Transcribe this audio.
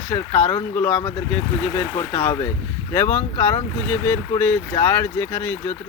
কারণগুলো আমাদেরকে খুঁজে বের করতে হবে এবং কারণ খুঁজে বের করে যার যেখানে যতটুকু।